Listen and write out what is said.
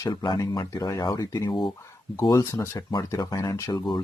Planning ಮಾಡ್ತೀರಾ, ಯಾವ ರೀತಿ ನೀವು ಗೋಲ್ಸ್ನ ಸೆಟ್ ಮಾಡ್ತೀರಾ, ಫೈನಾನ್ಷಿಯಲ್ ಗೋಲ್ಸ್.